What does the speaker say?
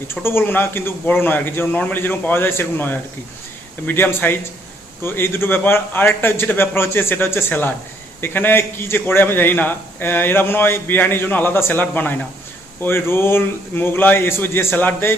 ছোটো বলবো না কিন্তু বড় নয় আর কি, যেরকম নর্মালি যেরকম পাওয়া যায় সেরকম নয় আর কি, মিডিয়াম সাইজ। তো এই দুটো ব্যাপার। আর একটা যেটা ব্যাপার হচ্ছে সেটা হচ্ছে স্যালাড। এখানে কি যে করে আমি জানি না, এরা মনে হয় বিরিয়ানির জন্য আলাদা স্যালাড বানায় না, ওই রোল মোগলাই এসব যে স্যালাড দেয়।